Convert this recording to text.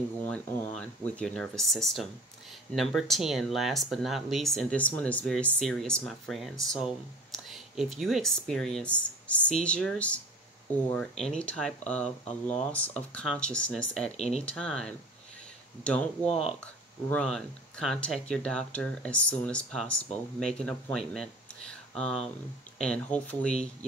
Going on with your nervous system. Number 10, last but not least, and this one is very serious, my friends. So if you experience seizures or any type of a loss of consciousness at any time, don't walk, run, contact your doctor as soon as possible, make an appointment, and hopefully,